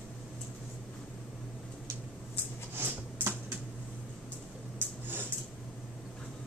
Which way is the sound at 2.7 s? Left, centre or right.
Right.